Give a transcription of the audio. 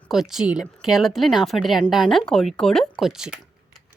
കൊച്ചിയിലും. കേരളത്തിൽ നാഫെഡ് രണ്ടാണ്, കോഴിക്കോട്, കൊച്ചി.